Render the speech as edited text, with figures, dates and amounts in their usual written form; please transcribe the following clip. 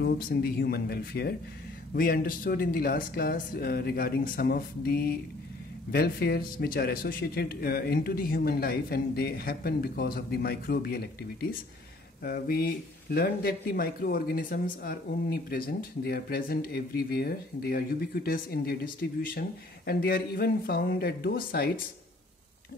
Microbes in the human welfare. We understood in the last class regarding some of the welfares which are associated into the human life, and they happen because of the microbial activities. We learned that the microorganisms are omnipresent, they are present everywhere, they are ubiquitous in their distribution, and they are even found at those sites